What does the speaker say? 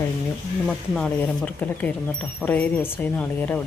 കഴിഞ്ഞു. ഇന്ന് മൊത്തം നാളികേരം പെറുക്കലൊക്കെ ആയിരുന്നു കേട്ടോ. കുറേ ദിവസമായി നാളികേരം.